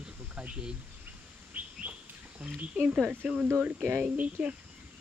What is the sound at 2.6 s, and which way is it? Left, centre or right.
Speech, right.